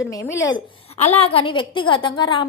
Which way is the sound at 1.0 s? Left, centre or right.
Left.